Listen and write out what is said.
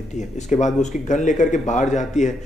है। इसके बाद वो उसकी गन लेकर के बाहर जाती है।